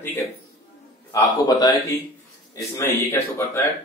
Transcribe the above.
ठीक है, आपको पता है कि इसमें ये क्या शो करता है?